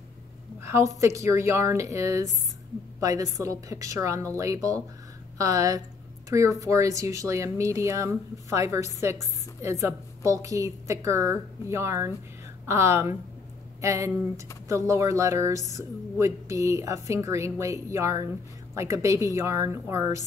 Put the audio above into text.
How thick your yarn is by this little picture on the label. 3 or 4 is usually a medium, 5 or 6 is a bulky, thicker yarn, and the lower letters would be a fingering weight yarn, like a baby yarn or